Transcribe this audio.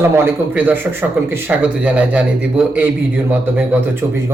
আসসালামু আলাইকুম প্রিয় দর্শক, সকলকে স্বাগত জানাই। জানিয়ে দিব এই ভিডিওর মাধ্যমে গত 24